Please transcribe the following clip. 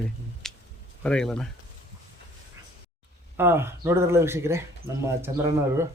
ಪರವಾಗಿಲ್ಲಣ್ಣ. ಹಾಂ, ನೋಡಿದ್ರಲ್ಲ ವೀಕ್ಷಕರೇ, ನಮ್ಮ ಚಂದ್ರಣ್ಣವರು.